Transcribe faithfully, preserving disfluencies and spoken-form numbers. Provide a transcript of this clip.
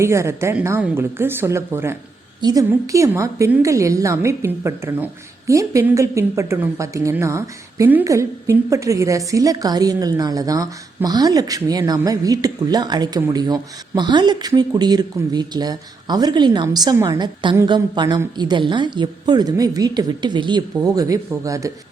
பரிகாரத்தை நான் உங்களுக்கு சொல்ல போகிறேன். இதை முக்கியமாக பெண்கள் எல்லாமே பின்பற்றணும். ஏன் பெண்கள் பின்பற்றணும் பார்த்தீங்கன்னா, பெண்கள் பின்பற்றுகிற சில காரியங்கள்னால தான் மகாலட்சுமியை நாம் வீட்டுக்குள்ளே அழைக்க முடியும். மகாலட்சுமி குடியிருக்கும் வீட்டில் அவர்களின் அம்சமான தங்கம், பணம் இதெல்லாம் எப்பொழுதுமே வீட்டை விட்டு வெளியே போகவே போகாது.